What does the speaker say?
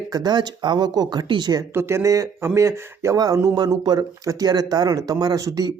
કદાચ આવકો ઘટી છે તો તેને અમે એવા અનુમાન ઉપર અત્યારે તારણ તમારા સુધી.